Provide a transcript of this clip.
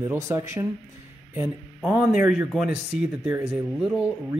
Middle section. And on there, you're going to see that there is a little